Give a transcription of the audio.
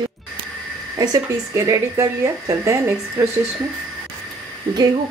ऐसे पीस के रेडी कर लिया। चलते हैं नेक्स्ट प्रोसेस में। गेहूं।